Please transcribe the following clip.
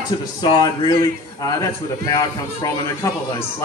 To the side, really. That's where the power comes from, and a couple of those.